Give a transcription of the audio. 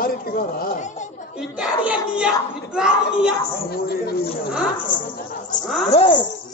ఇటాలియా ఇటాలియా.